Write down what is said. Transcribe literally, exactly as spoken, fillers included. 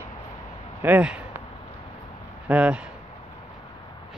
Uh, uh.